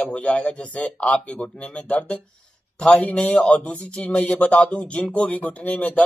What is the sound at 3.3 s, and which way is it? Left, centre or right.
Speech, left.